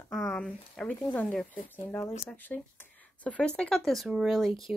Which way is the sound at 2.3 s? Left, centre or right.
Left.